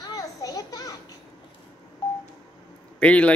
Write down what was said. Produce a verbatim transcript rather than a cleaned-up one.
I'll say it back. Billy.